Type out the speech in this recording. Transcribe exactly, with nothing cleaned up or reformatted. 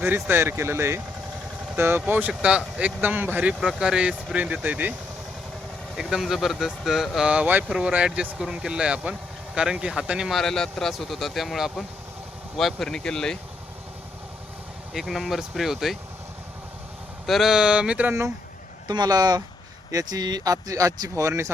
घरीच तयार केलेलं आहे. तर पाहू शकता, एकदम भारी प्रकारे स्प्रे देत आहे ते, एकदम जबरदस्त. वायफरवर ॲडजस्ट करून केलेलं आहे आपण, कारण की हाताने मारायला त्रास होत होता, त्यामुळे आपण वायफरने केलेलं आहे. एक नंबर स्प्रे होतोय. तर अं, मित्रांनो, तुम्हाला याची आजची आजची फवारणी.